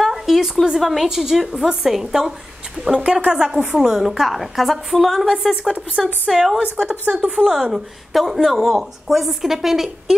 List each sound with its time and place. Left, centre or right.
0.0 s a sound: centre
0.7 s a woman's voice: centre
3.1 s a woman's voice: right
6.6 s a woman's voice: right; by 10.1 s centre